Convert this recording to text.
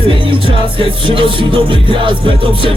Zmienił czas, hajs przynosił dobry gras, beton.